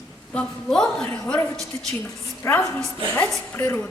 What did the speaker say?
Павло Григорович Тичина – справжній співець природи.